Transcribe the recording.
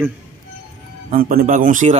Ng panibagong sira.